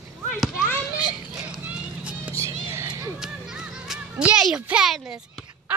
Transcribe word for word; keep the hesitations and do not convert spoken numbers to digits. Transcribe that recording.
My badness? Yeah, your badness.